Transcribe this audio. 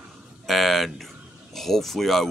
And hopefully I